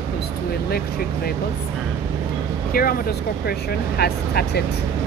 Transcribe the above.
To electric vehicles. Kiira Motors Corporation has started.